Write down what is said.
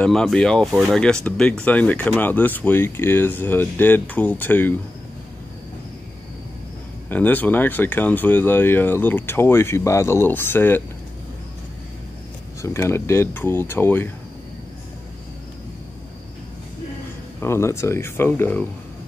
That might be all for it. I guess the big thing that come out this week is Deadpool 2. And this one actually comes with a little toy if you buy the little set. Some kind of Deadpool toy. Oh, and that's a photo.